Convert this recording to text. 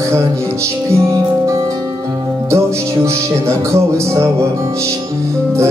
Kochanie, śpi, dość już się nakołysałaś.